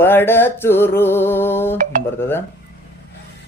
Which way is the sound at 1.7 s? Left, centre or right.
Right.